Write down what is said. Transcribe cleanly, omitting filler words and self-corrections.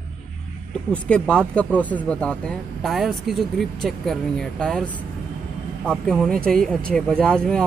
तो उसके बाद का प्रोसेस बताते हैं। टायर्स की जो ग्रिप चेक करनी है, टायर्स आपके होने चाहिए अच्छे। बजाज में।